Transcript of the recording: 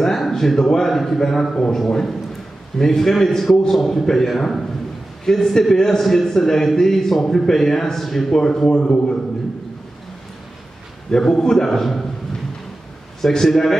Ans, j'ai le droit à l'équivalent de conjoint. Mes frais médicaux sont plus payants. Crédit TPS, crédit solidarité sont plus payants si j'ai pas trop un gros revenu. Il y a beaucoup d'argent. C'est que c'est la